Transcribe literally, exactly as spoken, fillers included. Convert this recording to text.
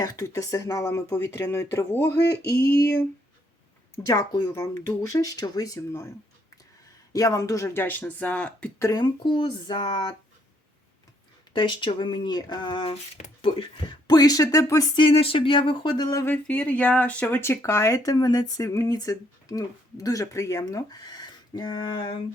Нехтуйте сигналами повітряної тривоги і дякую вам дуже, що ви зі мною. Я вам дуже вдячна за підтримку, за те, що ви мені е, пишете постійно, щоб я виходила в ефір. Я, що ви чекаєте мене, це, мені це, ну, дуже приємно. Е,